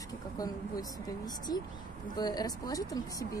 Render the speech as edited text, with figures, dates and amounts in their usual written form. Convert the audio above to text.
Как он будет себя вести, как бы расположит он к себе.